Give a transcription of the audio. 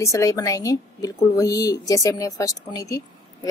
सिलाई बनाएंगे, बिल्कुल वही जैसे हमने फर्स्ट बुनी थी।